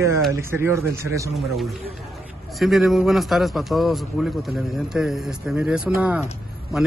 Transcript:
Al exterior del Cereso número 1. Sí, mire, muy buenas tardes para todo su público televidente. Mire, es una